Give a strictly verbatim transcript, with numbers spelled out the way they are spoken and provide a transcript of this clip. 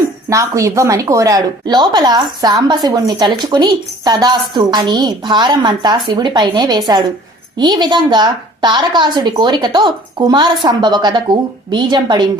నాకు ఇవ్వమని కోరాడు. లోపల సాంబశివుణ్ణి తలుచుకుని తదాస్తు అని భారం అంతా శివుడిపైనే వేశాడు. ఈ విధంగా తారకాసురుడి కోరికతో కుమార సంభవ కథకు బీజం పడింది.